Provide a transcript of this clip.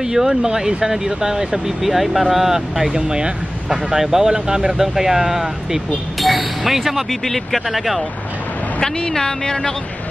Yun mga insan, nandito tayo ngayon sa BPI para tayo dyan maya. Pasa tayo, bawal ang camera doon kaya stay put. Mga insan, mabibilib ka talaga oh. Kanina meron akong